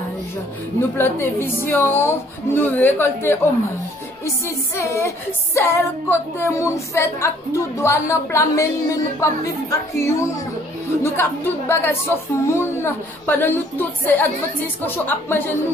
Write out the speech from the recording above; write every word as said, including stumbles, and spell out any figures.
Nou plante vizyon, nou rekolte omaj. Isi se sèl kote moun fèt ak tout dwa nan pla men, men nou pa viv ak youn. Nou ka tout bagay sof moun. Pandan nou tout se advantis, kochon ap manje nou.